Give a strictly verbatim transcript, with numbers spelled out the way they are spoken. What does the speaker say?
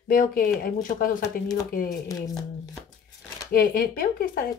Veo que en muchos casos ha tenido que... Eh, eh, eh, veo que esta,